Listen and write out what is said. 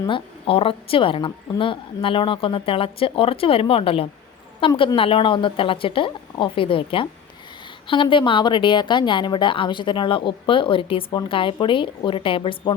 ഒന്ന് ഉറച്ച് വരണം. ഒന്ന് നല്ലോണമൊക്കെ ഒന്ന് തിളച്ച് ഉറച്ച് വരുമ്പോൾ ഉണ്ടല്ലോ, നമുക്കിത് നല്ലോണം ഒന്ന് തിളച്ചിട്ട് ഓഫ് ചെയ്ത് വെക്കാം. അങ്ങനത്തെ മാവ് റെഡിയാക്കാൻ ഞാനിവിടെ ആവശ്യത്തിനുള്ള ഉപ്പ്, 1 ടീസ്പൂൺ കായപ്പൊടി, 1 ടേബിൾ സ്പൂൺ.